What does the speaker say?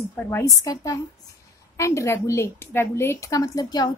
Supervise करता है। And regulate, regulate का मतलब क्या होता